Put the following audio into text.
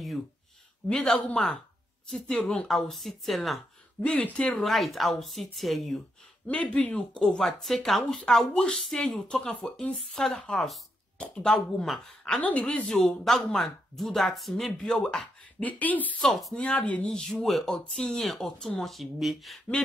You. Where that woman she take wrong, I will still tell her. Where you take right, I will still tell you. Maybe you overtake her. I wish say you talking for inside house. Talk to that woman. I know the reason that woman do that. Maybe the insult near the or tinye or too much. Maybe.